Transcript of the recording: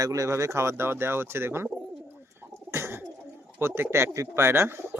এগুলো এভাবে খাবার দাবার দেওয়া হচ্ছে দেখুন, প্রত্যেকটা অ্যাক্টিভ পায়রা।